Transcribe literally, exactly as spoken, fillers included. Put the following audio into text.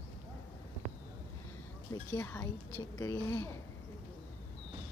देखिए height check करिए।